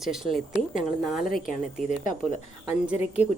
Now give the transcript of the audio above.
സ്റ്റേഷനിലെത്തി. ഞങ്ങൾ 4:30-ക്കാണ് എത്തിയത് കേട്ടോ. അപ്പോൾ 5:30-ക്ക്.